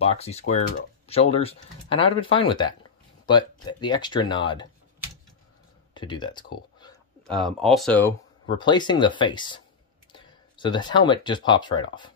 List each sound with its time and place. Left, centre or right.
0.0 s speech: left
5.9 s speech: centre
7.2 s speech: centre
8.5 s speech: centre